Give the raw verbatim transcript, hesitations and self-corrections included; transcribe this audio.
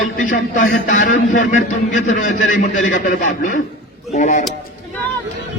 চলতি সপ্তাহে দারুণ ফর্মের তুঙ্গেতে রয়েছে এই মুহূর্তে হেলিকপ্টার বাবলু। বলার।